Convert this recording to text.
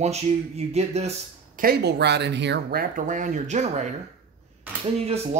Once you get this cable right in here wrapped around your generator, then you just